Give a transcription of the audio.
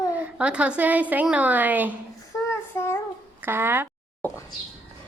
เอาถอดเสื้อให้แสงหน่อย เสื้อแสง ครับ